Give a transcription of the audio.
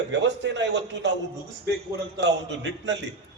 ವ್ಯವಸ್ಥೆನ ಇವತ್ತು ನಾವು ಮುಗಿಸ್ಬೇಕು ಅನ್ನಂತ ಒಂದು ನಿಟ್ಟಿನಲ್ಲಿ.